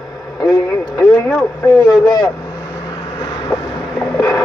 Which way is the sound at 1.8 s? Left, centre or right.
Left.